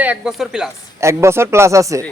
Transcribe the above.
1 বছর প্লাস। 1 বছর প্লাস আছে।